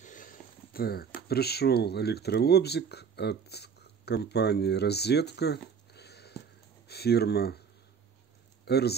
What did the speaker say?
Так, пришел электролобзик от компании Розетка, фирма RZ.